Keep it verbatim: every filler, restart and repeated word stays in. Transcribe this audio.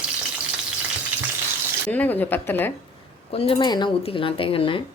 எண்ணெய் கொஞ்சம் பத்தலை, கொஞ்சமாக எண்ணெய் ஊற்றிக்கலாம், தேங்காய் எண்ணெய்.